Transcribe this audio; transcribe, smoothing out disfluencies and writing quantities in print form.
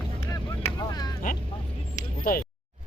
হ্যাঁ, কোথায়?